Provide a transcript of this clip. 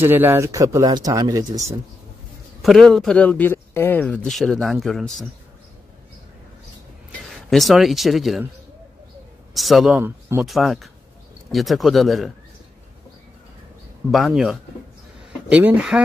Pencereler, kapılar tamir edilsin. Pırıl pırıl bir ev dışarıdan görünsün. Ve sonra içeri girin. Salon, mutfak, yatak odaları, banyo. Evin her